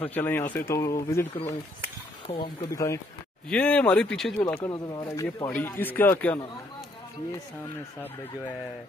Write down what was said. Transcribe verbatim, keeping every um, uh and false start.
चलें यहाँ से तो विजिट करवाएं और हमको दिखाएं। ये हमारे पीछे जो इलाका नजर आ रहा है, ये पहाड़ी, इसका क्या नाम है? ये सामने सब जो है।